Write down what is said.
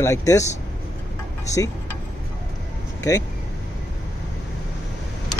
Like this, you see? Okay.